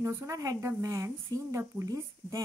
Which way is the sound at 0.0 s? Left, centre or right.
Right.